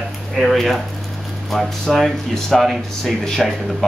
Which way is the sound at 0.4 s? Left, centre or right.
Centre.